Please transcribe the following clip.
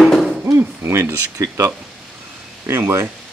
Ooh, the wind just kicked up. Anyway,